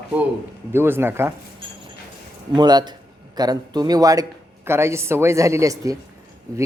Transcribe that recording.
हो. देऊच नका मुळात, कारण तुम्ही वाढ करायची सवय झालेली असते.